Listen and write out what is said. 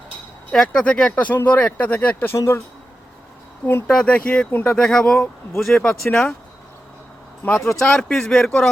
একটা থেকে একটা সুন্দর, একটা থেকে একটা সুন্দর, কোনটা দেখিয়ে কোনটা দেখাবো বুঝে পাচ্ছি না। মাত্র 4 পিস বের করা।